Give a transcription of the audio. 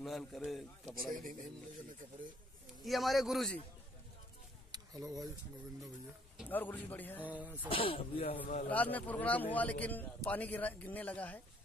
स्नान करे कपड़ा। ये हमारे गुरुजी। हेलो भाई गोविंदा भैया। और गुरुजी बढ़िया है। रात में प्रोग्राम हुआ लेकिन पानी गिरने लगा है।